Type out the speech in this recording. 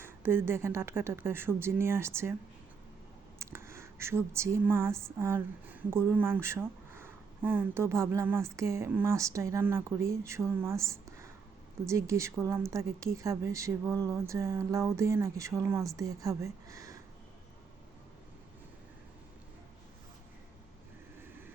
তো এই দেখেন টাটকা টাটকা সবজি নিয়ে আসছে, সবজি, মাছ আর গরুর মাংস। তো ভাবলাম আজকে মাছটাই রান্না করি, শোল মাছ। তো জিজ্ঞেস করলাম তাকে কি খাবে, সে বলল যে লাউ দিয়ে নাকি শোল মাছ দিয়ে খাবে।